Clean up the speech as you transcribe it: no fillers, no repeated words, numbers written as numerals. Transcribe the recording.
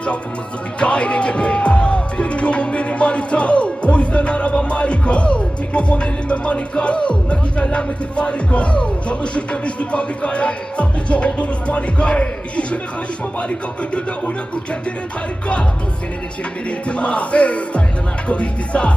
Etrafımızı bir daire gibi. Benim yolum benim harita. O yüzden arabam harika. Mikrofon elime manika. Nakit alameti farika. Çalışıp dönüştük fabrikaya. Sattıkça oldunuz panika. İşime karışma bari, kalk önünde oyna, kur kendine tarikat. Bu senin için bir iltimas. Style'ın hardcore ihtisas.